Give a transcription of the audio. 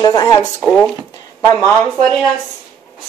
Doesn't have school. My mom's letting us.